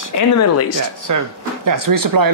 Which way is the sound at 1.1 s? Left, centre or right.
Right.